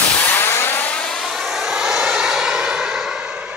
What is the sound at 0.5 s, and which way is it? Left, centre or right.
Vehicle, left.